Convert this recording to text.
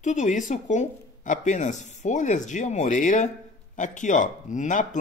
Tudo isso com apenas folhas de amoreira aqui, ó, na